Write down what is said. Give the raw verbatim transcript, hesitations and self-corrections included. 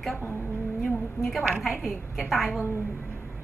Các như như các bạn thấy thì cái tay Vân.